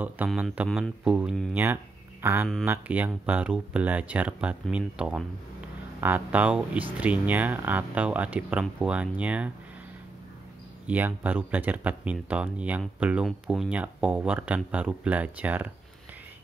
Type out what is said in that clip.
Teman-teman punya anak yang baru belajar badminton, atau istrinya atau adik perempuannya yang baru belajar badminton, yang belum punya power dan baru belajar.